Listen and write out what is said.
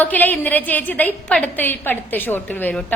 ടിക്ടോക്കിലെ ഇന്ദിര ചേച്ചി ഇതാ ഇപ്പടുത്ത ഷോട്ടിൽ വരും കേട്ടോ.